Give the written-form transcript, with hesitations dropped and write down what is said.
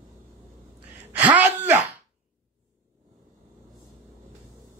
Hálà.